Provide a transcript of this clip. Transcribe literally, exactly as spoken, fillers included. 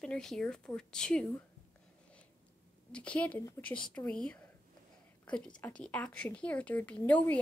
Spinner here for two, the cannon, which is three, because without the action here, there would be no reaction.